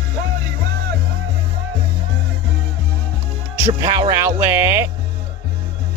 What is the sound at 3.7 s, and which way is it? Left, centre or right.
Speech, centre.